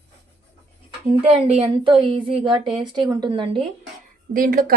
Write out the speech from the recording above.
ఇంతే అండి, ఎంతో ఈజీగా టేస్టీగా ఉంటుందండి. దీంట్లో.